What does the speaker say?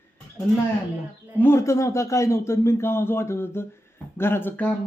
पण नाही आणला. मुहूर्त नव्हता, काय नव्हतं, बिनकामाचं वाटत होतं घराचं काम.